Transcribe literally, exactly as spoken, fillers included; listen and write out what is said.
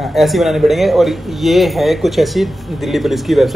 ऐसी बनाने पड़ेंगे। और ये है कुछ ऐसी दिल्ली पुलिस की वेबसाइट।